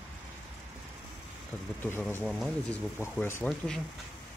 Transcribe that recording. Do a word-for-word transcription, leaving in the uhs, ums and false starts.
Как бы тоже разломали. Здесь был плохой асфальт уже.